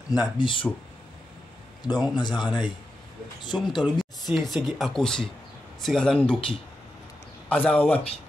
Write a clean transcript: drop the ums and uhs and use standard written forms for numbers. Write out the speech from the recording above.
Na biso. Donc nazalaka na ye. So moto alobi seki akosi, seki aza ndoki. Azalaka wapi?